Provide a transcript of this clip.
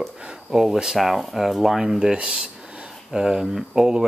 All this out, line this all the way.